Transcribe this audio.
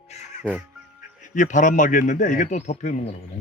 네. 이게 바람막이였는데 이게 또 덮여놓은 거라고.